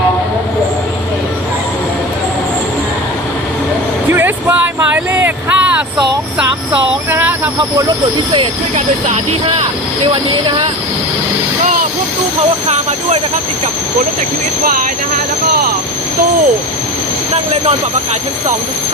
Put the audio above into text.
QSY หมายเลข 5232 นะฮะทำขบวนรถด่วนพิเศษช่วยการโดยสารที่ 5 ในวันนี้นะฮะ ก็พ่วงตู้ power car มาด้วยนะครับ ติดกับหัวรถจาก QSY นะฮะ แล้วก็ตู้ นั่งและนอนปรับอากาศชั้น 2